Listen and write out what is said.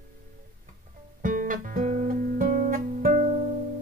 (no speech)